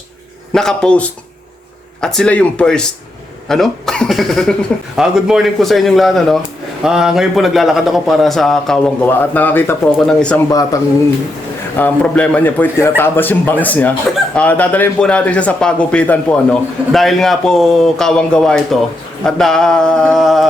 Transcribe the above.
Nakapost. At sila yung first. Ano? Good morning po sa inyong lahat, ano? Ngayon po naglalakad ako para sa Kawang Gawa at nakakita po ako ng isang batang problema niya po, tinatabas yung bangs niya. Dadalhin po natin siya sa pagupitan po, ano? Dahil nga po Kawang Gawa ito at na.